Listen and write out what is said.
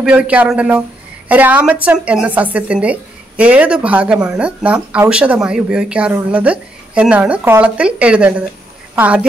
ഉപയോഗിക്കാറുണ്ടല്ലോ. രാമച്ചം എന്ന സസ്യത്തിന്റെ ഏതു ഭാഗമാണ് നാം ഔഷധമായി ഉപയോഗിക്കാറുള്ളത് എന്നാണ് കോളത്തിൽ എഴുതേണ്ടത്. ആദ്യം.